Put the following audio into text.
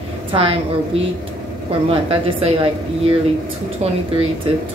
Time or week or month. I just say like yearly, 223 to